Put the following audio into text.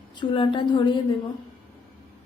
চুলাটা ধরিয়ে দেব।